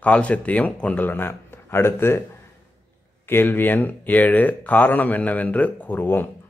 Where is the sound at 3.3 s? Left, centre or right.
Left.